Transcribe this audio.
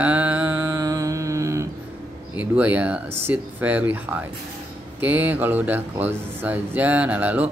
Ini dua ya, set very high. Oke, kalau udah close saja. Nah, lalu.